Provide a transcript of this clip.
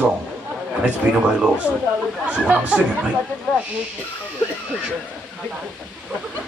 Song, and it's been a while also. So when I'm singing, right?